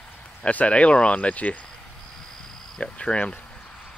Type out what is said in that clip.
That's that aileron that you got trimmed.